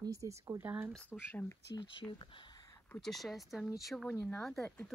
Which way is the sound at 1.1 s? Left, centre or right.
Centre.